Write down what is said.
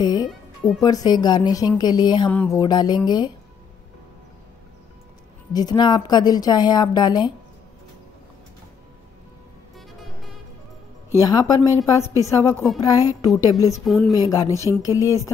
ऊपर से गार्निशिंग के लिए हम वो डालेंगे, जितना आपका दिल चाहे आप डालें। यहाँ पर मेरे पास पिसा हुआ खोपरा है, 2 टेबलस्पून में गार्निशिंग के लिए।